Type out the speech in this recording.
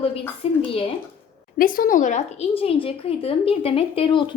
Alabilsin diye. Ve son olarak ince ince kıydığım bir demet dereotu.